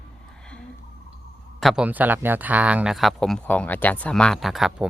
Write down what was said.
ครับผมสำหรับแนวทางนะครับผมของอาจารย์สามารถนะครับผม